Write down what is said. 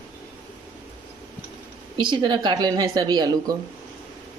इसी तरह काट लेना है सभी आलू को।